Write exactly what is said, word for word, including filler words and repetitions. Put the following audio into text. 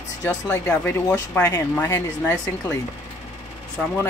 Just like that. I've already washed my hand. My hand is nice and clean. So I'm gonna